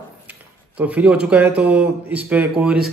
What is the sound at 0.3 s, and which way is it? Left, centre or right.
A man's voice, centre.